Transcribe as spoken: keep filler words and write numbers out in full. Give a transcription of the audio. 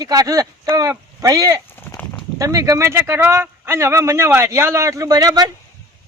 કાઠું છે. તો ભાઈ, તમે ગમે તે કરો અને હવે મને વાઢી આલો એટલું, બરાબર?